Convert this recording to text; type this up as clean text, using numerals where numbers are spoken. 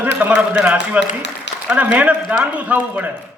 છે તમારા બધાના આશીર્વાદથી અને મહેનત ગાંડું થવું પડે.